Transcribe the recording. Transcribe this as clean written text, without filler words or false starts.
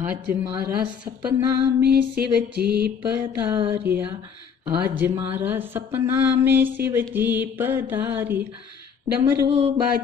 आज मारा सपना में शिवजी पधारिया, आज मारा सपना में शिवजी पधारिया। डमरू।